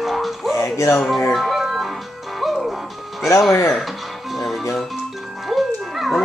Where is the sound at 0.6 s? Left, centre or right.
Left.